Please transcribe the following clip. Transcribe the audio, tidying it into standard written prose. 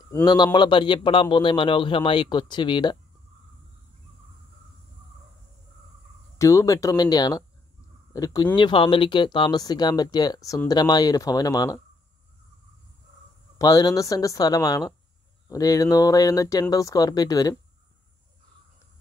ഇന്ന് നമ്മൾ പരിചയപ്പെടാൻ പോകുന്ന മനോഹരമായ കൊച്ചു വീട് 2 ബെഡ്റൂമിന്റെയാണ്. ഒരു കുഞ്ഞു ഫാമിലിക്ക് താമസിക്കാൻ പറ്റിയ സുന്ദരമായ ഒരു ഭവനമാണ്. 11 സെൻറ്റ് സ്ഥലമാണ്. ഒരു 700-780 സ്ക്വയർ ഫീറ്റ് വരും.